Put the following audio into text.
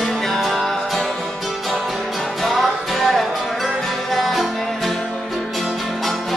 Enough. I thought that I heard you laughing.